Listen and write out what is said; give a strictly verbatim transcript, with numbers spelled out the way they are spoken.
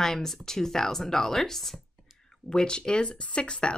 Times two thousand dollars, which is six thousand.